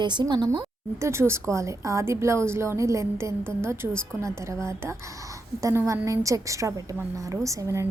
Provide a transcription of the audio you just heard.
చేసి మనము లెంత్ చూసుకోవాలి. ఆది బ్లౌజ్లోని లెంత్ ఎంత ఉందో చూసుకున్న తర్వాత తను 1 ఇంచ్ ఎక్స్ట్రా పెట్టమన్నారు. 7.